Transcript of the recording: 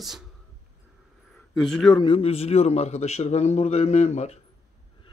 Üzülüyor muyum? Üzülüyorum arkadaşlar. Benim burada emeğim var.